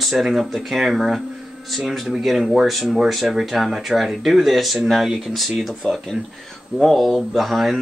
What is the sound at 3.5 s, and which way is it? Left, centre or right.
Speech, centre.